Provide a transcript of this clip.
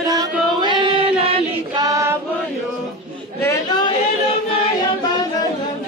Nakowelela likambo yo lelo elonga ya bana.